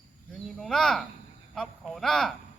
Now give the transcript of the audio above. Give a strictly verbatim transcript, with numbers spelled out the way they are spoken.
ยืนยิงตรงหน้า พับเข่าหน้า